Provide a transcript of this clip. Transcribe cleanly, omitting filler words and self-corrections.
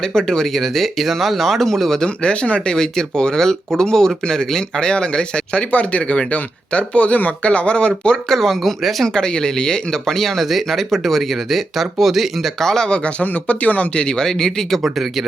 நடைபெற்று வருகிறது. இதனால் நாடு முழுவதும் ரேஷன் அட்டை வைத்திருப்பவர்கள் குடும்ப உறுப்பினர்களின் அடையாளங்களை சரிபார்த்திருக்க வேண்டும். தற்போது மக்கள் அவரவர் பொருட்கள் வாங்கும் ரேஷன் கடைகளிலேயே இந்த பணியானது நடைபெற்று வருகிறது. தற்போது இந்த கால அவகாசம் 31ஆம் தேதி வரை நீட்டிக்கப்பட்டிருக்கிறது.